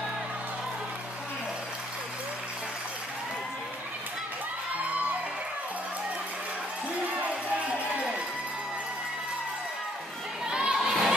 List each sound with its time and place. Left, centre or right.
10.4 s crowd: centre